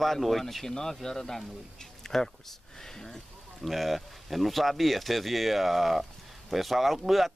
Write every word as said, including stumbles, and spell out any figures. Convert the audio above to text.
À noite. Aqui nove horas da noite. Hércules. Né? É, eu não sabia, vocês iam. Eles falaram que não ia.